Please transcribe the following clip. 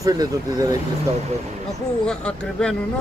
Οφείλεται ότι δεν έχει λεφτά ο κόσμος; Αφού ακριβαίνουν.